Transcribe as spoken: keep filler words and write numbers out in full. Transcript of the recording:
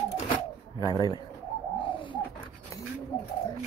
Gài vào đây vậy.